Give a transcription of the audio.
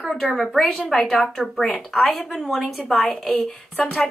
Microdermabrasion by Dr. Brandt. I have been wanting to buy some type